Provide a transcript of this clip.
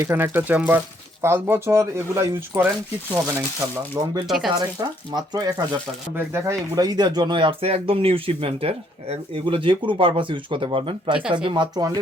এখানে একটা চেম্বার। 5 বছর এগুলা ইউজ করেন, কিচ্ছু হবে না ইনশাল্লাহ। লং বেল্ট আছে আরেকটা, মাত্র 1000 টাকা। ব্যাগ দেখাই, এগুলা ঈদের জন্য আসছে, একদম নিউ শিপমেন্টের। এগুলো যে কোনো পারপাস ইউজ করতে পারবেন। প্রাইস থাকবে মাত্র অনলি।